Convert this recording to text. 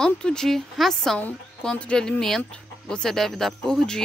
Quanto de ração, quanto de alimento você deve dar por dia.